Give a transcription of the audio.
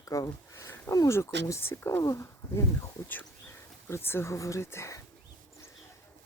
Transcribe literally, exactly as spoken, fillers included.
Цікаво. А може, комусь цікаво, а я не хочу про це говорити.